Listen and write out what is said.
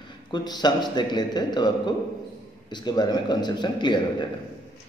कुछ सम्स देख लेते हैं, तब आपको इसके बारे में कॉन्सेप्शन क्लियर हो जाएगा।